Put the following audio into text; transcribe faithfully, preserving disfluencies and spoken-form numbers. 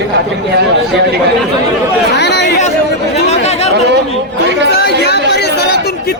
खात्री या ठिकाणी. नाही नाही तुमचं या परिसरातून किती?